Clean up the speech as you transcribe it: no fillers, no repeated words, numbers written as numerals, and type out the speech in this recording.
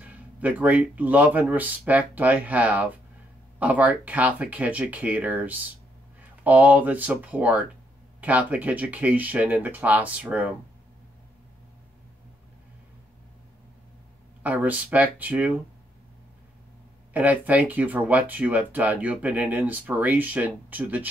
The great love and respect I have of our Catholic educators, all that support Catholic education in the classroom. I respect you, and I thank you for what you have done. You have been an inspiration to the